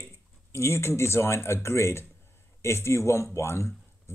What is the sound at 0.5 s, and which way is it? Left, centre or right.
Speech, left.